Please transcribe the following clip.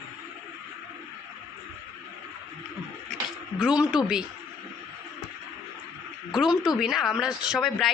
Groom to be, groom to be না, আমরা সবাই ব্রাইড।